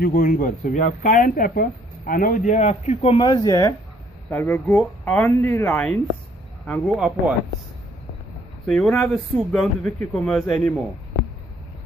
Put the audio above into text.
You're going good. So we have cayenne pepper, and now there are cucumbers here that will go on the lines and go upwards. So you won't have a soup down to the cucumbers anymore.